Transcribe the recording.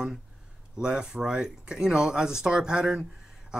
Left, right, you know, as a star pattern.